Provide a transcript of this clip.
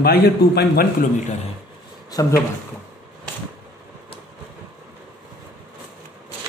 लंबाई है 2.1 किलोमीटर है। समझो बात को।